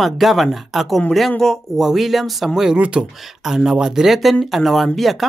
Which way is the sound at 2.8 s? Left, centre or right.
Right.